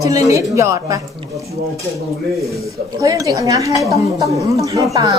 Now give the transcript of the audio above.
ทีละนิดหยอดไป Quand tu vas en cours d'anglais, t'as pas เฮ้ยจริงๆอันเนี้ยให้ต้องให้ตา